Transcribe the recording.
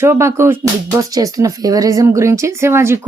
శోభాకు big boss చేస్తున్న favouritism గురించి శివాజీ.